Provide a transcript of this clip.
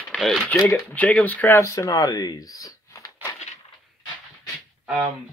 Jacob's Crafts and Oddities.